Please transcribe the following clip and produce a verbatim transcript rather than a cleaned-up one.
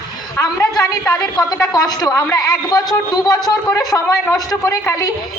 আমরা জানি তাদের কতটা কষ্ট। আমরা এক বছর দু বছর করে সময় নষ্ট করে খালি।